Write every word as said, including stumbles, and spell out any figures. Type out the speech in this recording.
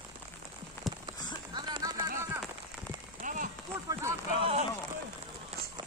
Dobra, dobra, dobra. Brawa! Kurwa,